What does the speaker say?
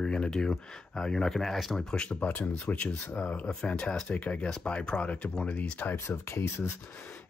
You're going to do. You're not going to accidentally push the buttons, which is a fantastic, I guess, byproduct of one of these types of cases.